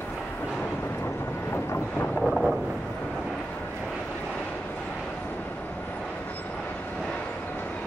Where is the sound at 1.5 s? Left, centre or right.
Left.